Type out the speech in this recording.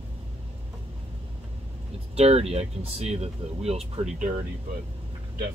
It's dirty. I can see that the wheel's pretty dirty, but definitely.